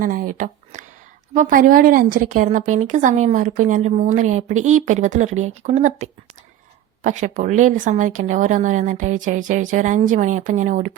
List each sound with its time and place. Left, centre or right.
0.0 s a woman's voice: right